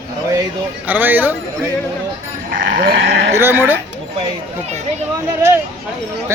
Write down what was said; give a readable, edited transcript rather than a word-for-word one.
65. 65. 23. 35. 30.